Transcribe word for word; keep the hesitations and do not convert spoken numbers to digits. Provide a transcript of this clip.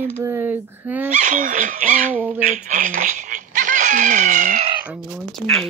Bird crashes and all over town. Now I'm going to make.